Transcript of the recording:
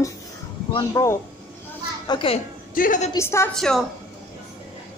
One bowl. Okay. Do you have a pistachio?